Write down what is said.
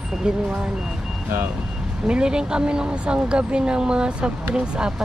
Ginawa na. Oo. Bili rin kami nung isang gabi ng mga soft drinks, apat.